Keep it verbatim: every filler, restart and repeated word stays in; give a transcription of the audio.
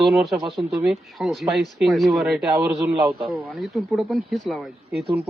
दोन वर्षापासून तुम्ही हो, ही स्पाइस किंग ही व्हरायटी आवर्जून लावता. हो, आणि इथून पुढे पण हीच लावायची. इथून.